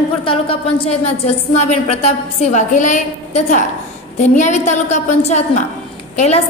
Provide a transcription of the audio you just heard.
તાલુકા પંચાયતમાં જ્યોત્સનાબેન પ્રતાપસિંહ વાઘેલાએ તથા ધનિયાવી તાલુકા પંચાયતમાં કૈલાસ.